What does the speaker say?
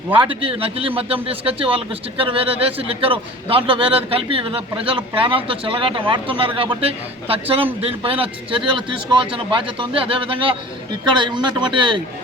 వాటికి నకిలీ మద్యం తీసుకొచ్చి వాళ్ళకు స్టిక్కర్ వేరేదేసి లిక్కరు దాంట్లో వేరేది కలిపి ప్రజలు ప్రాణాలతో చెలగాట వాడుతున్నారు. కాబట్టి తక్షణం దీనిపైన చర్యలు తీసుకోవాల్సిన బాధ్యత ఉంది. అదేవిధంగా ఇక్కడ ఉన్నటువంటి